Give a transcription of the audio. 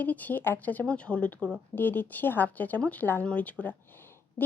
দিচ্ছি 1 চা চামচ হলুদ গুঁড়ো, দিয়ে দিচ্ছি হাফ চা চামচ লাল মরিচ গুঁড়া।